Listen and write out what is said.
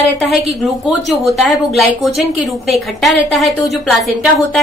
रहता है कि ग्लूकोज जो होता है वो ग्लाइकोजन के रूप में इकट्ठा रहता है। तो जो प्लासेंटा होता